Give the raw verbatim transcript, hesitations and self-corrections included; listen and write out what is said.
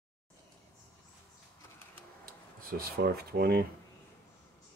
This is five twenty.